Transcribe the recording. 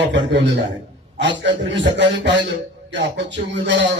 फडकवलेला आहे. आज काय तर मी सकाळी पाहिलं की अपक्ष उमेदवार.